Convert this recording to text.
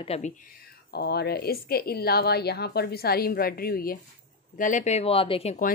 का भी। और इसके अलावा यहाँ पर भी सारी एम्ब्रॉयडरी हुई है। गले पे वो आप देखें कॉइन।